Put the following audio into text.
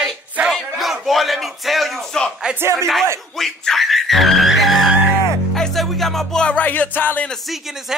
Say, little boy, let me tell you something. Hey, tell me what? We Yeah. Hey, say we got my boy right here, Tyler in the Seek in his